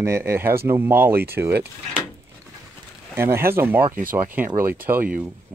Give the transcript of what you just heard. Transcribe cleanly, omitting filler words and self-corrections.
And it has no MOLLE to it. And it has no marking, so I can't really tell you